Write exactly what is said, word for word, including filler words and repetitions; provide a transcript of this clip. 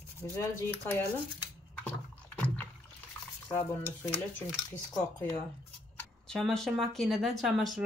Güzelce yıkayalım. Sabunlu suyla, çünkü pis kokuyor. Çamaşır makineden çamaşır.